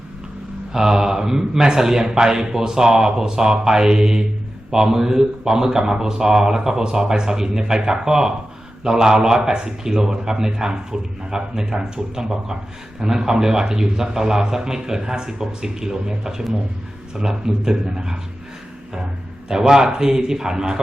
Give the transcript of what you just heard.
แม่เสลียงไปโพซอโพซอไป ปอมือปอมือกลับมาโพซอ แล้วก็โพซอไปเสาหินเนี่ยไปกลับก็ราวๆ180 กิโลนะครับในทางฝุ่นนะครับในทางฝุ่นต้องบอกก่อนดังนั้นความเร็วอาจจะอยู่สักราวๆสักไม่เกิน 50-60 กิโลเมตรต่อชั่วโมงสำหรับมือตึงนะครับ แต่ว่าที่ผ่านมาก็